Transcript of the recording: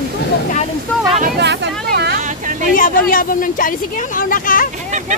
Challenge to, ha? Atrasan to, ha? Ang yabang-yabang ng challenge. Sige, mauna ka.